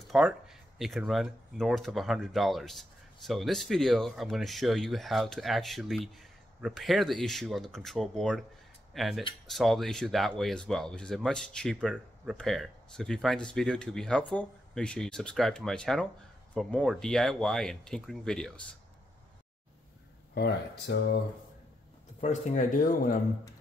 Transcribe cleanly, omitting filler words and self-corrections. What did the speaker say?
Part, it can run north of $100. So in this video, I'm going to show you how to actually repair the issue on the control board and solve the issue that way as well, which is a much cheaper repair. So if you find this video to be helpful, make sure you subscribe to my channel for more DIY and tinkering videos. Alright, so the first thing I do when I'm